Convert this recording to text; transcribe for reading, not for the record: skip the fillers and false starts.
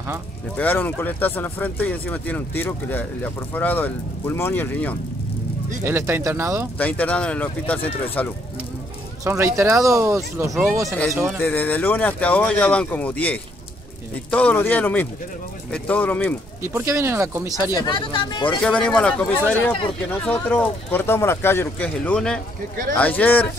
Le pegaron un coletazo en la frente y encima tiene un tiro que le ha perforado el pulmón y el riñón. ¿Él está internado? Está internado en el Hospital Centro de Salud. ¿Son reiterados los robos en la zona? Desde el lunes hasta hoy ya van como 10. Y todos los días es lo mismo. Es todo lo mismo. ¿Y por qué vienen a la comisaría? ¿Por qué venimos a la comisaría? Porque nosotros cortamos la calle lo que es el lunes. Ayer.